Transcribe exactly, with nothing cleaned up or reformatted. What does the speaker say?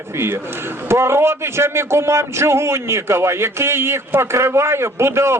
По родичам і кумам Чугуннікова, який їх покриває, буде.